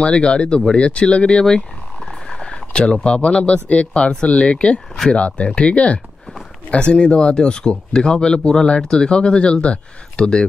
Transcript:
हमारी गाड़ी तो बड़ी अच्छी लग रही है भाई। चलो पापा ना बस एक पार्सल लेके फिर आते हैं, ठीक है? ऐसे नहीं दबाते उसको, दिखाओ पहले पूरा लाइट तो दिखाओ कैसे चलता है। तो देखो।